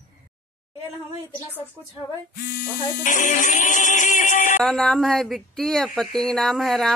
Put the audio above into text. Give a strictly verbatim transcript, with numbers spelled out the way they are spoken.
हमें इतना सब कुछ हवे और है कुछ। मेरा नाम है बिट्टी और पति का नाम है राम।